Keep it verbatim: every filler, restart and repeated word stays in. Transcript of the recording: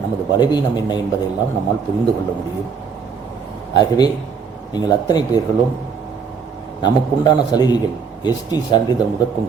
நமது பலவீனம் என்ன என்பதையெல்லாம் நம்மால் புரிந்து கொள்ள முடியும். ஆகவே நீங்கள் அத்தனை பேர்களும் நமக்குண்டான சலுகைகள், எஸ்டி சான்றிதழ் முதற்கொண்டு.